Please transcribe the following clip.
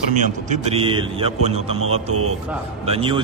Инструменту. Ты дрель, я понял, там молоток. Да. Данил.